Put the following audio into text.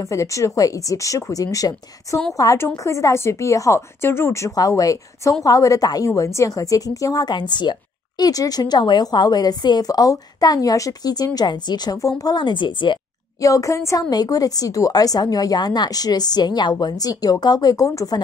飞的智慧以及吃苦精神。从华中科技大学毕业后就入职华为，从华为的打印文件和接听电话干起，一直成长为华为的 CFO。大女儿是披荆斩棘、乘风破浪的姐姐，有铿锵玫瑰的气度，而小女儿姚安娜是娴雅文静，有高贵公主范的。